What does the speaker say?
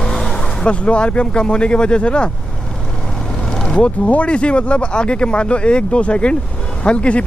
बस लो आरपीएम कम होने की वजह से ना वो थोड़ी सी मतलब आगे के मान लो 1-2 सेकंड हल्की सी।